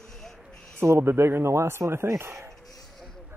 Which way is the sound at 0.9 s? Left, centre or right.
Right.